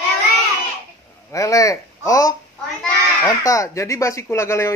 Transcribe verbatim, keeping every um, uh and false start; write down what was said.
Lele. Lele. O. Onta. Onta. Jadi Basicula Galeo.